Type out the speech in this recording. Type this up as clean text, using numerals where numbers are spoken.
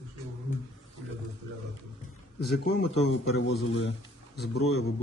З якою метою ви перевозили зброю?